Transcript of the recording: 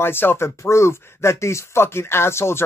Myself and prove that these fucking assholes are.